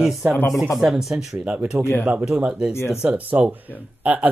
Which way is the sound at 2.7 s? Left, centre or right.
Left.